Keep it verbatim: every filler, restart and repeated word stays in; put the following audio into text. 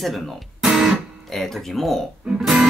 セブンの、えー、時も、